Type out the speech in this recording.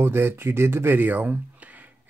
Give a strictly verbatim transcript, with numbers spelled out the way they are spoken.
That you did the video.